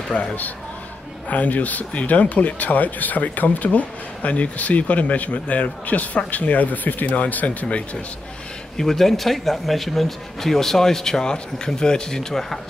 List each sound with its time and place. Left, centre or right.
0.1 s speech: left
8.7 s speech: centre